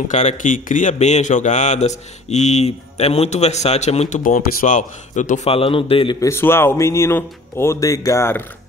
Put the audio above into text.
Um cara que cria bem as jogadas e é muito versátil, é muito bom, pessoal. Eu tô falando dele, pessoal, o menino Odegaard.